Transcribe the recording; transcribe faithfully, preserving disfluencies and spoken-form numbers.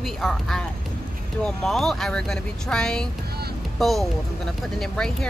We are at Duo Mall and we're going to be trying Bowls. I'm going to put the name right here.